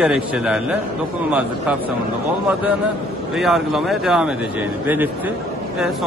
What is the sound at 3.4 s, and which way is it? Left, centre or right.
Speech, centre.